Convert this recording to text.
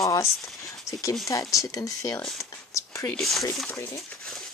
So you can touch it and feel it. It's pretty, pretty, pretty.